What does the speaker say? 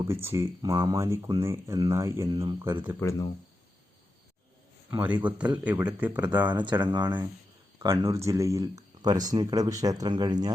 ലോപിച്ച് മാമാനിക്കുന്ന് എന്നായി എന്നും കരുതപ്പെടുന്നു. മറികൊത്തൽ ഇവിടത്തെ പ്രധാന ചടങ്ങാണ്. കണ്ണൂർ ജില്ലയിൽ പറശ്ശിനിക്കടവ് ക്ഷേത്രം കഴിഞ്ഞാൽ.